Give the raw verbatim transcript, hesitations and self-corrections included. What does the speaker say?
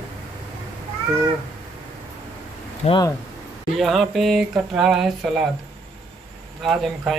तो हाँ, यहाँ पे कट रहा है सलाद। आज हम खाएं।